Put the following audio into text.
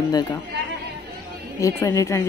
अंदर का। ये 2020।